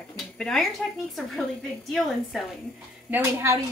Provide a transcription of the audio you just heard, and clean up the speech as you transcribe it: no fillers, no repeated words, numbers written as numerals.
But iron technique's a really big deal in sewing. Knowing how to